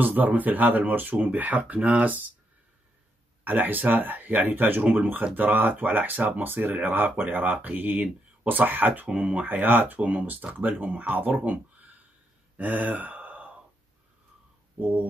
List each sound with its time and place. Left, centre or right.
0.0 s speech: right
3.4 s speech: right
11.4 s a sound: right
12.5 s gasp: right
14.8 s speech: right